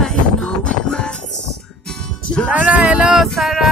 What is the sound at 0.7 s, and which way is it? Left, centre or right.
Music, left.